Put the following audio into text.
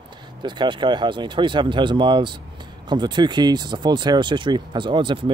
This Qashqai has only 27,000 miles, comes with two keys, has a full service history, has all its information.